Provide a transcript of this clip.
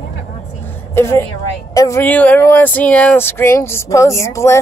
If you ever want to see Nana scream, just post